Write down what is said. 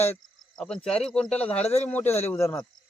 आहेत. आपण चारही कोणत्याला झाडं जरी मोठे झाले उदाहरणार्थ.